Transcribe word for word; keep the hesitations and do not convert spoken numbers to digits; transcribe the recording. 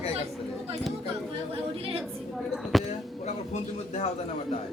ওরা আবার ফোন মধ্যে দেখাও যায় না।